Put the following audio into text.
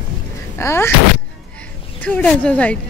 थोड़ा सा साइड।